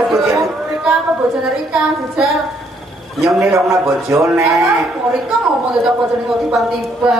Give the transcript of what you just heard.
Bojone. Rika apa bojone Rika jajal? Nyong nirokna bojone. Oh, Rika ngomong dadak bojone kok tiba-tiba.